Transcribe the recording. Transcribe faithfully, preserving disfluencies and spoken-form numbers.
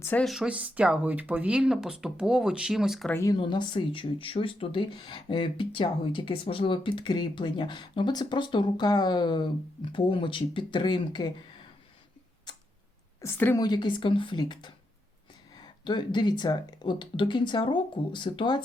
Це щось стягують повільно, поступово, чимось країну насичують, щось туди е, підтягують, якесь, можливо, підкріплення. Ну, або це просто рука е, помочі, підтримки, стримують якийсь конфлікт. То дивіться, от до кінця року ситуація.